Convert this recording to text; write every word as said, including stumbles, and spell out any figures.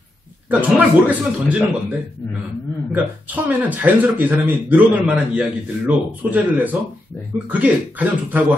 그러니까 정말 모르겠으면 던지는 건데. 음. 그러니까 처음에는 자연스럽게 이 사람이 늘어놓을 만한 이야기들로 소재를 내서 네. 그게 가장 좋다고.